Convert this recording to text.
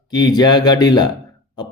की ज्या गाडीला.